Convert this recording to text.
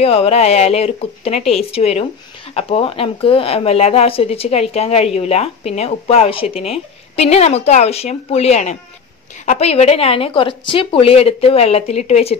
ഓവറായാലേ ഒരു കുത്തനെ ടേസ്റ്റ് വരും. അപ്പോൾ നമുക്ക് വല്ലാതെ ആസ്വദിച്ച് കഴിക്കാൻ കഴിയൂല. പിന്നെ ഉപ്പ് ആവശ്യത്തിന്. പിന്നെ നമുക്ക് ആവശ്യം പുളിയാണ്. അപ്പോൾ ഇവിടെ ഞാൻ കുറച്ച് പുളിയെടുത്ത് വെള്ളത്തിലിട്ട് വെച്ചിട്ടുണ്ട്.